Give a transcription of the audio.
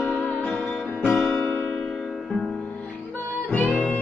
(no speech)